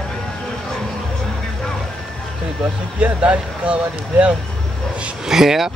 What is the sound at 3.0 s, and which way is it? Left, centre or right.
Speech, right.